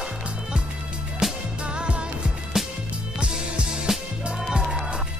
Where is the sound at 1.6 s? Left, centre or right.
Right.